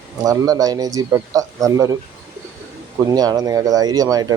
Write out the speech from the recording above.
നല്ല ലൈനേജിൽപ്പെട്ട നല്ലൊരു കുഞ്ഞാണ്. നിങ്ങൾക്ക് ധൈര്യമായിട്ട്.